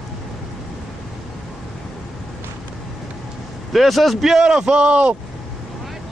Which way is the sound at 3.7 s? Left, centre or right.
Centre.